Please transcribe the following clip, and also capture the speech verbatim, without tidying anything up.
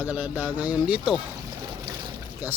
Galada ngayon dito.